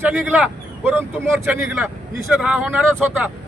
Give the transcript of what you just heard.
निघला, परंतु मोर्चा निघाला, निषेध हा होणारच होता.